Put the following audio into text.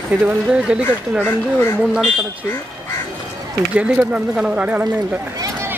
இது வந்து ஜல்லிக்கட்டு நடந்து ஒரு 3 நாள் கிடச்சி. ஜல்லிக்கட்டு நடந்துக்கான ஒரு அடையாளமே இல்லை.